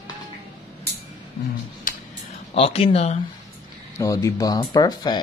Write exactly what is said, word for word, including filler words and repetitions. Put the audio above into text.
Mm. Okay na. O, di ba? Perfect.